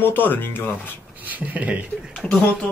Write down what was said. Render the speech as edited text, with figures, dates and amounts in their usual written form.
もとある人形なのかしら。いやいや、もともと。